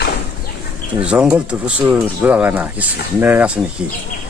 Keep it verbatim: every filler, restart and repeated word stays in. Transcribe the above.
জঙ্গল তো প্রচুর, বোঝা যায় না কিছু, মেয়ে আছে নাকি।